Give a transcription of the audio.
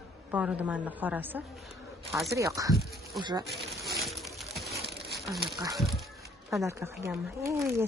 Bor edi menda qorasi. Hozir yo'q. Уже anaqa подарка qilganman.